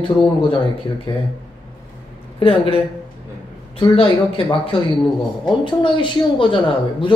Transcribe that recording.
들어오는 거잖아, 이렇게 이렇게. 그래, 안 그래? 네. 둘 다 이렇게 막혀 있는 거 엄청나게 쉬운 거잖아. 무조건.